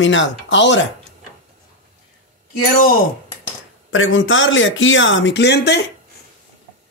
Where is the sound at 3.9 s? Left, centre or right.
Left.